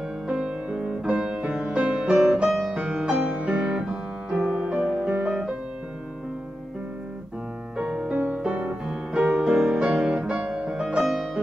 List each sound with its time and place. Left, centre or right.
0.3 s music: centre
7.7 s music: right
8.8 s music: centre
11.0 s music: centre